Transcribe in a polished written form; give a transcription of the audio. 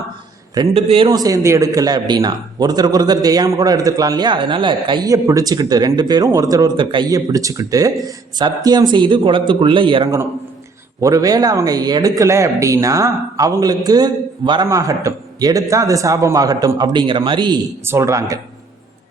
ரெண்டு பேரும் சேர்ந்து எடுக்கலை அப்படின்னா ஒருத்தருக்கு ஒருத்தர் தெரியாம கூட எடுத்துக்கலாம் இல்லையா? அதனால கையை பிடிச்சுக்கிட்டு ரெண்டு பேரும் ஒருத்தர் ஒருத்தர் கையை பிடிச்சுக்கிட்டு சத்தியம் செய்து குளத்துக்குள்ள இறங்கணும். ஒருவேளை அவங்க எடுக்கலை அப்படின்னா அவங்களுக்கு வரமாகட்டும், எடுத்தா அது சாபமாகட்டும் அப்படிங்கிற மாதிரி சொல்றாங்க.